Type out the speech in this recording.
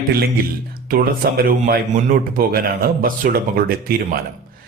ില്ലെങ്കിൽ തുടർ സമരവുമായി മുന്നോട്ടു പോകാനാണ് ബസ് ഉടമകളുടെ തീരുമാനം.